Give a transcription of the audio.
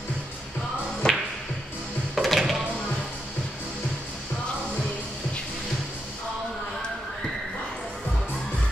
All day, all night, all day, all night. What the fuck?